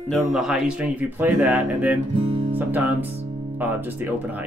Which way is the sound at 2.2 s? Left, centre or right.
Centre.